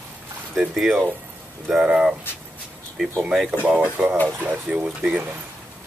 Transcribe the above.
The deal that people make about our clubhouse last year was bigger than